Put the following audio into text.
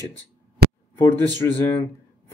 it. For this reason,